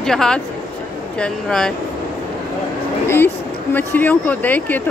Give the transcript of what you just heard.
जहाज चल रहा है। इस मछलियों को देख के तो।